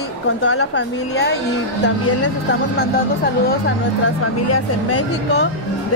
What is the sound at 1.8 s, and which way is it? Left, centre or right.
Speech, left.